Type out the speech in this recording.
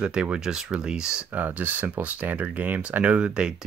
That they would just release just simple standard games. I know that they